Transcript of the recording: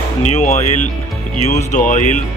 New oil, used oil.